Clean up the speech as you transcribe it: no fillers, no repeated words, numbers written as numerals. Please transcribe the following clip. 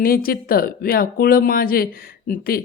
चित्त व्याकुळ माझे. ते.